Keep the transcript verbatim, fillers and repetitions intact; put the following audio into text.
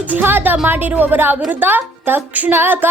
ಜಿಹಾದ ಮಾಡಿರುವವರ ವಿರುದ್ಧ ತಕ್ಷಣ.